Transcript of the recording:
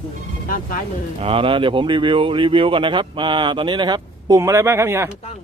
ด้านซ้ายมือ เอานะเดี๋ยวผมรีวิวก่อนนะครับมาตอนนี้นะครับ ปุ่มอะไรบ้างครับเฮีย ถูกต้อง